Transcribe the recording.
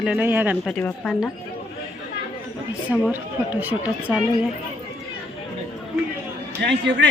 या गणपती बाप्पांना. समोर फोटोशूटच चालू आहे.